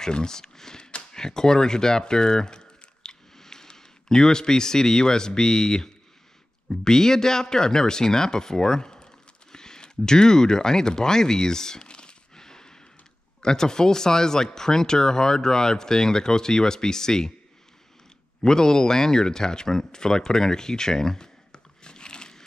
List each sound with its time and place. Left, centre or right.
0.0 s speech: left
9.0 s a sound: left
13.4 s speech: left
18.4 s speech: left
21.5 s biting: left